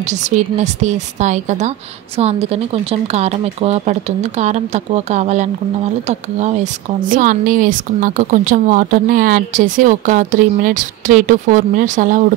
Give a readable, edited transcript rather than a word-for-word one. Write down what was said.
కొంచెం స్వీట్నెస్ తీస్తాయి కదా, సో అందుకని కొంచెం కారం ఎక్కువగా పడుతుంది. కారం తక్కువ కావాలనుకున్న వాళ్ళు తక్కువగా వేసుకోండి. సో అన్నీ వేసుకున్నాక కొంచెం వాటర్ని యాడ్ చేసి ఒక 3 to 4 minutes అలా.